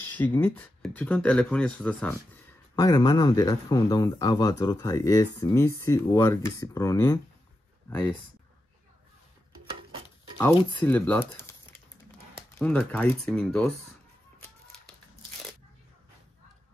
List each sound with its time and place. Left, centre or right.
0.0 s speech: centre
10.4 s speech: centre
12.5 s speech: centre